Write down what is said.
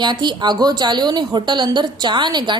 ત્યાંથી આઘો ચાલ્યો ને હોટલ અંદર ચા અને.